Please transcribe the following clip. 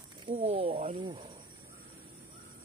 Wow, aduh.